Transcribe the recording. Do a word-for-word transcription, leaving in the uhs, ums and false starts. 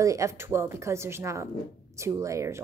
Really F twelve because there's not two layers.